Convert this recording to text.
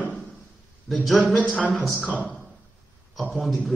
The judgment time has come upon the great.